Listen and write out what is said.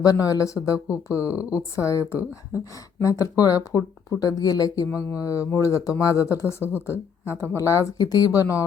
बनवायलासुद्धा खूप उत्साह येतो. नाहीतर पोळ्या फुटत गेल्या की मग मूड जातो. माझं तर तसं होतं. आता मला आज कितीही बनवावं.